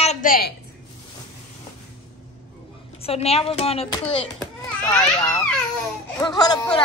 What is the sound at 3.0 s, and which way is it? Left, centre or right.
Speech, left.